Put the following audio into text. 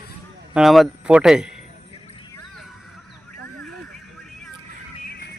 અને આમાં પોટે.